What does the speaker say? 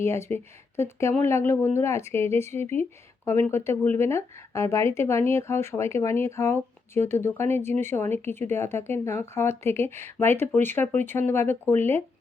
আসবে। তো কেমন লাগলো বন্ধুরা আজকের এই রেসিপি কমেন্ট করতে ভুলবে না। আর বাড়িতে বানিয়ে খাও, সবাইকে বানিয়ে খাওয়াও, যেহেতু দোকানের জিনিসে অনেক কিছু দেওয়া থাকে, না খাওয়ার থেকে বাড়িতে পরিষ্কার পরিচ্ছন্নভাবে করলে।